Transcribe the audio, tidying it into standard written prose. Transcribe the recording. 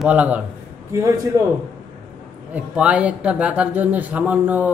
বলাগড়। কি হয়েছিল? এই পায়ে একটা ব্যথার জন্য সামান্য।